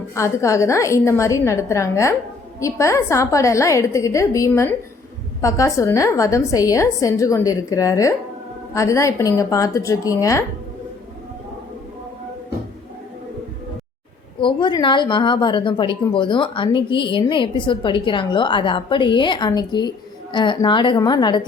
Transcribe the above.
அதுக்காக தான் இந்த மாதிரி நடத்துகிறாங்க. இப்போ சாப்பாடெல்லாம் எடுத்துக்கிட்டு பீமன் பகாசுரனை வதம் செய்ய சென்று கொண்டிருக்கிறாரு. அதுதான் இப்போ நீங்கள் பார்த்துட்ருக்கீங்க. ஒவ்வொரு நாள் மகாபாரதம் படிக்கும்போதும் அன்னைக்கு என்ன எபிசோட் படிக்கிறாங்களோ அதை அப்படியே அன்னைக்கு நாடகமாக நடத்தி.